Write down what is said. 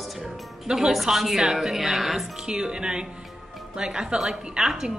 Terrible. The whole concept and like it was cute, and I felt like the acting.